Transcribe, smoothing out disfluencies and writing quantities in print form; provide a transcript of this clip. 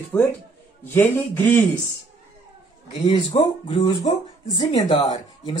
یِتھ پٲٹھۍ ییٚلہِ گرٛیٖسۍ، گرٛیٖسۍ گوٚو، گرٛیوٗس گوٚو زٔمیٖندار، ییٚمِس۔